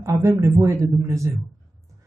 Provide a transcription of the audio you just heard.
Avem nevoie de Dumnezeu.